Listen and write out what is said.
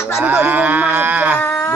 Pula duduk di rumah aja.